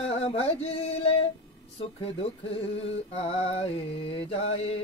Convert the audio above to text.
भजले सुख दुख आए जाए।